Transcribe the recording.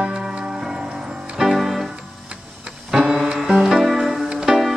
(no speech)